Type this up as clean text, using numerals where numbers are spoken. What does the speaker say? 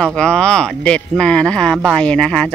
เราก็เด็ดมานะคะ ใบนะคะ